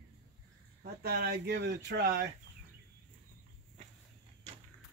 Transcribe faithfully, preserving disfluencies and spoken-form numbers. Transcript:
I thought I'd give it a try.